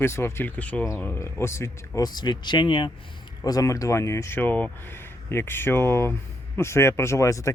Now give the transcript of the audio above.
Підписував тільки що освідчення о замельдуванні, що якщо, ну, що я проживаю за.